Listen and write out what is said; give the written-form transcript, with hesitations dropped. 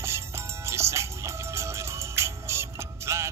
It's simple, you can do it. Slide.